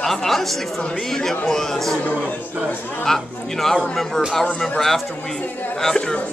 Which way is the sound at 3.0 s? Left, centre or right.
Centre.